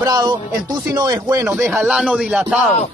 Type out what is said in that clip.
El tusi no es bueno, deja el ano dilatado.